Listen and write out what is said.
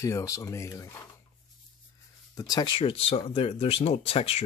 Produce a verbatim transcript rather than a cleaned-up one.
Feels amazing. The texture itself, there, there's no texture.